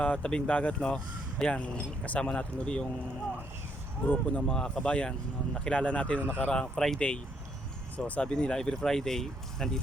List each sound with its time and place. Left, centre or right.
0.0 s speech: left
4.0 s speech: left
6.5 s speech: centre